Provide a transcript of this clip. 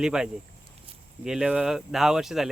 पाहिजे. गेल्या 10 वर्ष झाले.